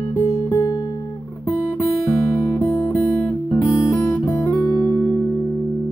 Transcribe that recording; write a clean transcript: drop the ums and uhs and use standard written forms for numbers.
(no speech)